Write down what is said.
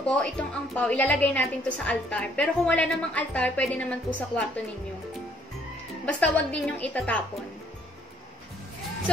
Po, itong angpaw, ilalagay natin to sa altar. Pero kung wala namang altar, pwede naman po sa kwarto ninyo. Basta wag ninyong itatapon.